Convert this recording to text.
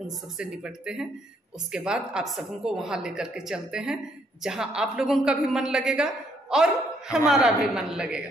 उन सबसे निपटते हैं। उसके बाद आप सबों को वहाँ लेकर के चलते हैं जहाँ आप लोगों का भी मन लगेगा और हमारा भी मन लगेगा।